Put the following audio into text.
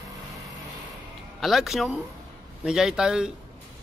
ឥឡូវខ្ញុំនិយាយទៅ។